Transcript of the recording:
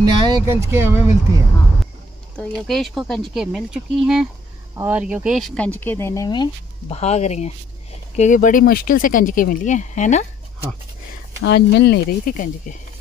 न्याय कंजके हमें मिलती है। हाँ। तो योगेश को कंजके मिल चुकी हैं और योगेश कंजके देने में भाग रहे हैं क्योंकि बड़ी मुश्किल से कंजके मिली है, है ना? हाँ। आज मिल नहीं रही थी कंजके।